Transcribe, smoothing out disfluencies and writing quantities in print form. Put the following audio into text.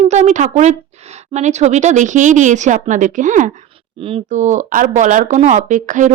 কিন্তু আমি ঠাকুরের মানে ছবিটা দেখিয়েই দিয়েছি আপনাদেরকে, হ্যাঁ। তো আর বলার কোনো অপেক্ষাই।